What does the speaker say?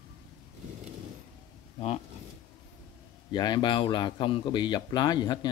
Đó. Dạ em bao là không có bị dập lá gì hết nha.